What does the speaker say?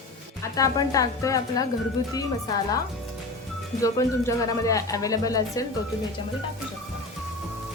आता आपण टाकतोय आपला घरगुती मसाला. जो पण तुमच्या घरामध्ये अवेलेबल असेल तो तुम्ही याच्यामध्ये टाकू शकता.